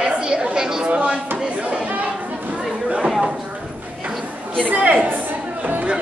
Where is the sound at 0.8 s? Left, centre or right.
Right.